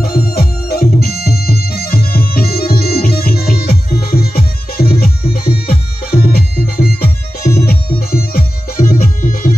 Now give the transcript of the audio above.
(no speech)